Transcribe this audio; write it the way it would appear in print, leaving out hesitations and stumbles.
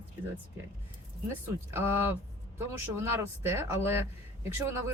Чи 25. Не суть. А в тому, що вона росте, але якщо вона